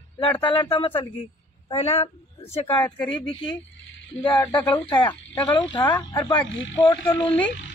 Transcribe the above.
लड़ता लड़ता मैं चल गई। पहला शिकायत करी भी की डगल उठाया, डगल उठा और भागी कोर्ट के लूमी।